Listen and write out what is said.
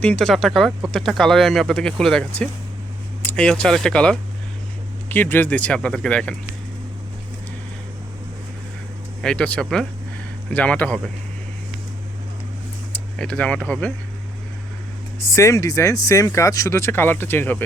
তিনটা চারটা কালার, প্রত্যেকটা কালারে আমি আপনাদেরকে খুলে দেখাচ্ছি। এই হচ্ছে আরেকটা কালার, কি ড্রেস দিচ্ছি আপনাদেরকে দেখেন। এইটা হচ্ছে আপনার জামাটা হবে, এটা জামাটা হবে same design same কাজ, শুধু হচ্ছে কালারটা চেঞ্জ হবে।